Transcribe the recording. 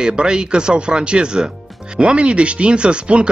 ebraică sau franceză. Oamenii de știință spun că